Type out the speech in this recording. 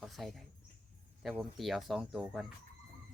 เอาใส่ได้ แต่ผมตีเอาสองตัวก่อน